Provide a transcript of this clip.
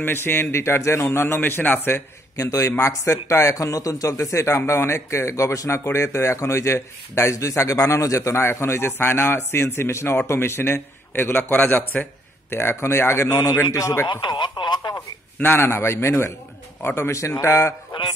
Machine, detergent, অন্যান্য machine আছে, কিন্তু এই মাস্কেরটা এখন নতুন চলতেছে। এটা আমরা অনেক গবেষণা করে তো এখন ওই যে ডাইস ডুইস আগে বানানো যেত না, এখন ওই যে চায়না সিএনসি মেশিনে, অটো মেশিনে এগুলা করা যাচ্ছে। তো এখন ওই আগে non oven tissue না না না ভাই, ম্যানুয়াল অটো মেশিনটা।